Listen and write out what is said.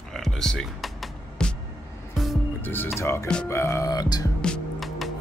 All right, let's see what this is talking about.